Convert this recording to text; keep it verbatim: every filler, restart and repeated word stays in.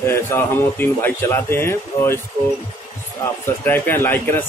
हम तीन भाई चलाते हैं और इसको आप सब्सक्राइब करें, लाइक करें।